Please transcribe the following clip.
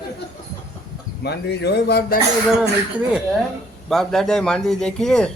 માંડવી જોઈ બાપ દાદા તમે મિસ્ત્રી? બાપ દાદા માંડવી દેખીએ.